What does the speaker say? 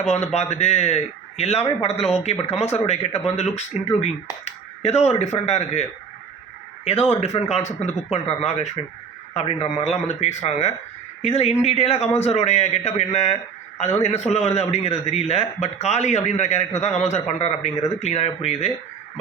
வந்து பார்த்துட்டு எல்லாமே படத்தில் ஓகே, பட் கமல் சாருடைய கெட்டப் வந்து லுக்ஸ் இன்ட்ரூகிங், ஏதோ ஒரு டிஃப்ரெண்ட்டாக இருக்குது, ஏதோ ஒரு டிஃப்ரெண்ட் கான்செப்ட் வந்து குக் பண்ணுறார் நாக் அஸ்வின் அப்படின்ற மாதிரிலாம் வந்து பேசுகிறாங்க. இதில் இன் டீட்டெயிலாக கமல் சாரோடைய கெட்டப் என்ன, அது வந்து என்ன சொல்ல வருது அப்படிங்கிறது தெரியல. பட் காளி அப்படின்ற கேரக்டர் தான் கமல் சார் பண்ணுறாரு அப்படிங்கிறது க்ளீனாகவே புரியுது.